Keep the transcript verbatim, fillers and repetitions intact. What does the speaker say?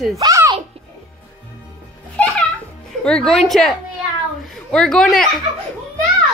Hey! We're going to. We're going to. No!